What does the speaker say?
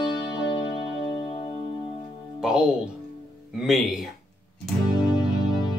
Behold, me.